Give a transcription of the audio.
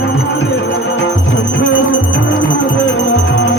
Shambho Shankar Mahadeva.